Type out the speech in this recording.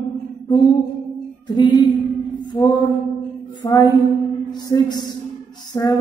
2 3 4 5 6 7।